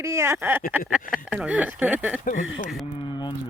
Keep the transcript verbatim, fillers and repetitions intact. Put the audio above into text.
이야. 얼마씩 해? 음,